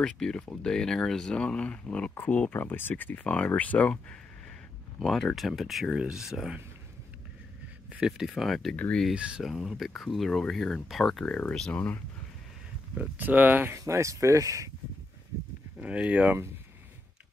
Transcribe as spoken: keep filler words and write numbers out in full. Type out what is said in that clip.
Beautiful day in Arizona, a little cool, probably sixty-five or so. Water temperature is uh, fifty-five degrees, so a little bit cooler over here in Parker, Arizona. But uh, nice fish. I um,